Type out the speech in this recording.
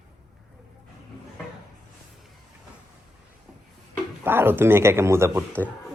পারো তুমি একা একা মোজা পড়তে।